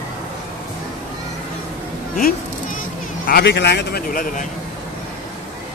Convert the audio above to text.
आप ही खिलाएंगे तो मैं झूला झुलाएंगे।